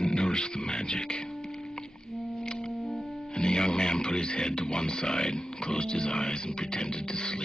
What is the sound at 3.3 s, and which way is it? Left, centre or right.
Speech, left.